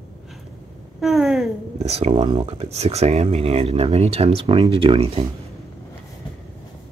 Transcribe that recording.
This little one woke up at 6 a.m., meaning I didn't have any time this morning to do anything.